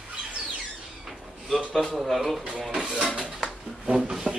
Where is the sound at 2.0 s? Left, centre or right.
Centre.